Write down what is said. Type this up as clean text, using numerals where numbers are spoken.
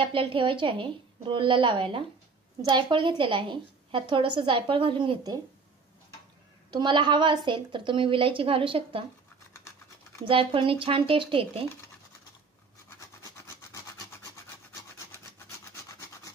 आपल्याला ठेवायचे आहे रोलला लावायला. जायफळ घेतलेलं आहे, ह्यात थोडंसं जायफळ घालून घेते. तुम्हाला हवा असेल तर तुम्ही विलायची घालू शकता. जायफळने छान टेस्ट येते.